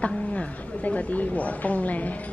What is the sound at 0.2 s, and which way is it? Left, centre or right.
A woman's voice, left.